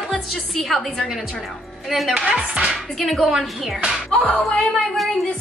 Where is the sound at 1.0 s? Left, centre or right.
Centre.